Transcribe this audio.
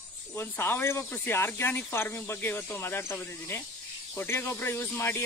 ಒಂದು ಸಾವಯವ ಕೃಷಿ, ಆರ್ಗ್ಯಾನಿಕ್ ಫಾರ್ಮಿಂಗ್ ಬಗ್ಗೆ ಇವತ್ತು ಮಾತಾಡ್ತಾ ಬಂದಿದ್ದೀನಿ. ಕೊಟ್ಟಿಗೆ ಗೊಬ್ಬರ ಯೂಸ್ ಮಾಡಿ.